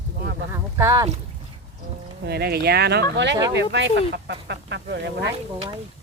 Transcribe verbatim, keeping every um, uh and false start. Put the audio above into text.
หาหกก้าน เมื่อยได้กับยาเนาะ บ่ได้เห็นแบบไวปับปับปับปับปับเลย บ่ไหวบ่ไหว.